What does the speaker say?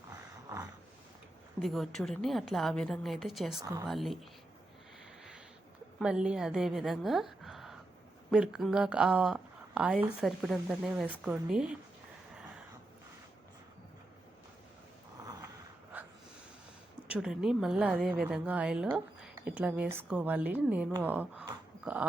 ఇదిగో చూడండి, అట్లా ఆ విధంగా అయితే చేసుకోవాలి. మళ్ళీ అదే విధంగా మీరు ఇంకా ఆయిల్ సరిపడంతనే వేసుకోండి. చూడండి, మళ్ళీ అదే విధంగా ఆయిల్ ఇట్లా వేసుకోవాలి. నేను ఒక